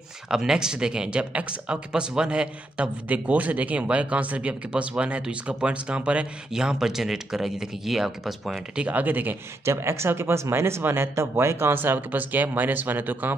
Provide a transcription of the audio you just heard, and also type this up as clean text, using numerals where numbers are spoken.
अब नेक्स्ट देखें, जब x आपके पास 1 है तब गौर से देखें y का आंसर भी आपके पास 1 है, तो इसका पॉइंट्स कहाँ पर है, यहाँ पर जनरेट कर रहा है। देखें ये आपके पास पॉइंट है, ठीक है। आगे देखें, जब x आपके पास -1 है तब y का आंसर आपके पास क्या है, -1 है, तो कहाँ